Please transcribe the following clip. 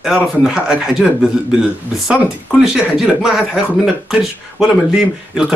اعرف انه حقك هيجيلك بالسنتي، كل شيء هيجيلك، ما حد هياخد منك قرش ولا مليم.